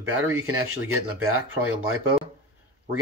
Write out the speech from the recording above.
The battery you can actually get in the back, probably a LiPo. We're